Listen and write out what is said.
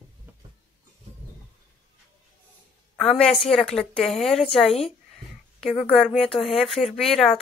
हम ऐसे ही रख लेते हैं रजाई, क्योंकि गर्मी तो है, फिर भी रात।